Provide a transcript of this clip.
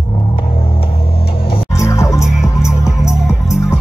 (no speech)